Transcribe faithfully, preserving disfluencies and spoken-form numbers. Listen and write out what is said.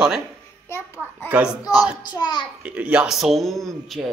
Ne? Ja, pa, Kaj z- sonček. Ja, sonček.